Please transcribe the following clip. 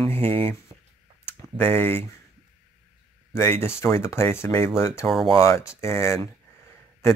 They destroyed the place and made Lotor watch, and did